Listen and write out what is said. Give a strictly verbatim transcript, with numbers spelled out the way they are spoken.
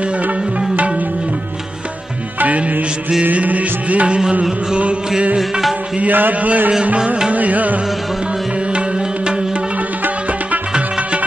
یم. دې نږدې نږدې ملکو کې یا به یمه یا به نه یم.